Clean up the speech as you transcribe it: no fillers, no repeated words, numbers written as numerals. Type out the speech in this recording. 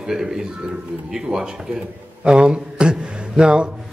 He's interviewing you. You can watch. Go ahead. Now.